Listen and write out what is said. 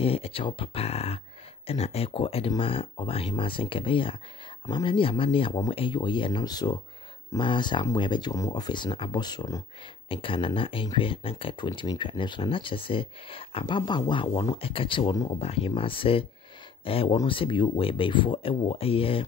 Ɛkyɛw papaa ɛna ɛkɔ de ma ɔbaahemaa sɛ nka ɛbɛyɛ a amammerɛ ne amanneɛ a wɔn ɛyɛ ɔyɛ ɛnam soɔ ma saa mmoa bɛgye wɔn office no abɔ soɔ no, nka Nana nhwɛ na nka toɔ ntumi ntwa. Nanso Nana kyerɛ sɛ ababaawa a wɔn ɛka kyerɛ wɔn ɔbaahemaa sɛ wɔn sɛbio wɔyɛ bayifoɔ ɛwɔ ɛyɛ.